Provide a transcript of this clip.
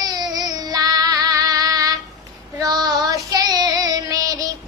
अल्लाह, रोशन मेरी।